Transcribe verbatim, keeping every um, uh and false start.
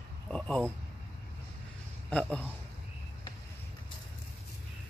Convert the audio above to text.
Uh-oh. Uh-oh.